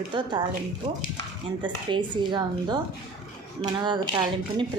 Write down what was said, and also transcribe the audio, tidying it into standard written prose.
తాలింపు ఎంత స్పైసీగా ఉందో. మునగాకు తాలింపుని.